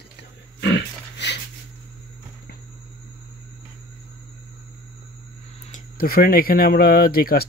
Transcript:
তো ফ্রেন্ড, এখানে আমরা যে কাজটা